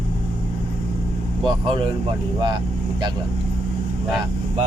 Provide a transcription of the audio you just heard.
บอกเขาเลยบ่นี่ว่ารู้จักแล้วว่า